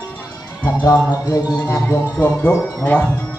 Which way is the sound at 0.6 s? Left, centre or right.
Left.